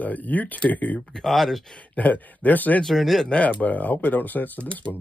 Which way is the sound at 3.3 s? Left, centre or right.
Left.